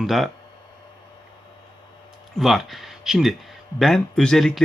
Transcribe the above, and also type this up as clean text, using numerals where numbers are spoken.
Var. Şimdi ben özellikle.